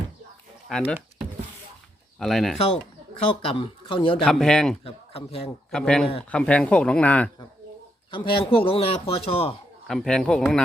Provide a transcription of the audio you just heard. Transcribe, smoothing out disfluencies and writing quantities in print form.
อ่านเด้ออะไรเนี่ย ข้าวกำข้าวเหนียวดำ คำแพง ครับคำแพง คำแพงคำแพงโคกหนองนา คำแพงโคกหนองนาพอชอ คำแพงโคกหนองนา